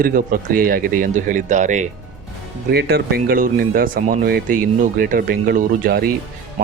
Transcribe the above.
ಪ್ರಕ್ರಿಯೆಯಾಗಿದೆ ಎಂದು ಹೇಳಿದ್ದಾರೆ. ಗ್ರೇಟರ್ ಬೆಂಗಳೂರಿನಿಂದ ಸಮನ್ವಯತೆ ಇನ್ನೂ ಗ್ರೇಟರ್ ಬೆಂಗಳೂರು ಜಾರಿ.